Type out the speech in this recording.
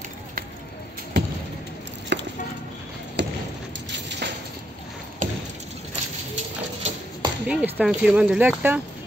Bien, están firmando el acta.